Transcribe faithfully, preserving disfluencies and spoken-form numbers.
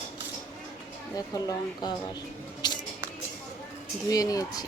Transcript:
দেখো লঙ্কা আবার ধুয়ে নিয়েছি।